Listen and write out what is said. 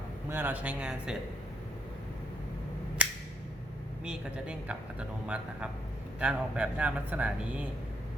เมื่อเราใช้งานเสร็จ มีดก็จะเด้งกลับอัตโนมัตินะครับ การออกแบบด้ามลักษณะนี้